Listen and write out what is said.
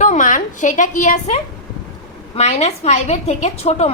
মান, সেটা কি আছে? -5-এর থেকে ছোট।